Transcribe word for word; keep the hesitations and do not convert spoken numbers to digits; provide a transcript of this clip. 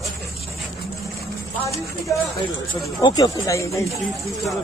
Okay okay जाइए जाइए।